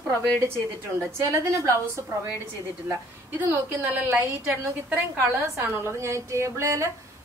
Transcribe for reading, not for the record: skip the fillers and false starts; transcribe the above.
Provide ചെയ്തിട്ടുണ്ട്. ചിലതിന് blouse provide ചെയ്തിട്ടില്ല. ഇത് നോക്കി നല്ല ലൈറ്റ് ആയിട്ട് നോക്കി, ഇത്രയും കളേഴ്സ് ആണുള്ളത്. ഞാൻ ടേബിളിൽ.